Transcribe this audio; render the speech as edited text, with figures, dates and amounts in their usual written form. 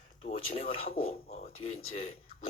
또 진행을 하고 뒤에 이제.